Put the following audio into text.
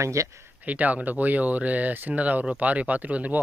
இங்கே லைட்டாக அவங்ககிட்ட போய் ஒரு சின்னதாக ஒரு பார்வை பார்த்துட்டு வந்துடுவோம்.